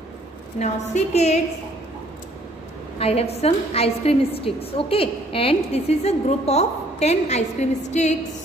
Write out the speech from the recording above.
Now see kids, I have some ice cream sticks, okay, and this is a group of 10 ice cream sticks.